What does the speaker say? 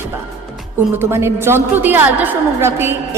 উন্নত মানের যন্ত্র দিয়ে আলট্রাসোনোগ্রাফি।